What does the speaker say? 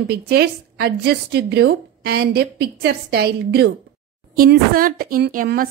Pictures, adjust group and picture style group. Insert in MS.